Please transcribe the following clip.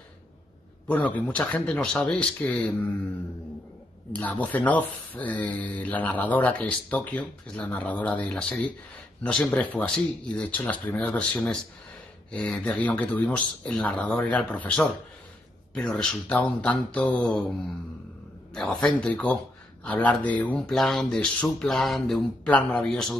Bueno, lo que mucha gente no sabe es que la voz en off, la narradora que es Tokio, que es la narradora de la serie, no siempre fue así, y de hecho en las primeras versiones de guión que tuvimos, el narrador era el profesor, pero resultaba un tanto egocéntrico hablar de un plan, de su plan, de un plan maravilloso.